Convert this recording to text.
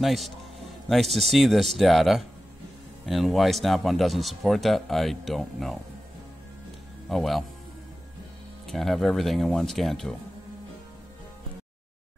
Nice to see this data, and why Snap-on doesn't support that, I don't know. Oh well. Can't have everything in one scan tool.